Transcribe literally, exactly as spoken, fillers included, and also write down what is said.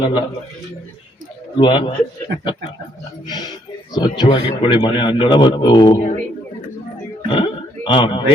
ಅಲ್ಲ ಅಲ್ವಾ? ಸ್ವಚ್ಛವಾಗಿಟ್ಕೊಳ್ಳಿ ಮನೆ ಅಂಗಳ ಮತ್ತು ಆ? ಆ.